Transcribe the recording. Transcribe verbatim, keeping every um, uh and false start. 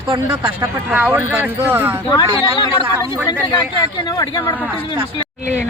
ಕೊಂಡು ಕಷ್ಟಪಟ್ಟು ಹೊತ್ಕೊಂಡು ಬಂದು ಹಾಕಿ ಹಾಕಿ ನಾವು ಅಡುಗೆ ಮಾಡ್ಕೊಟ್ಟಿದ್ವಿ ಮಕ್ಳಿಗೆ.